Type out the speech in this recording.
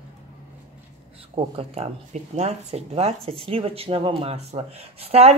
Сколько там? 15-20 сливочного масла. Ставим.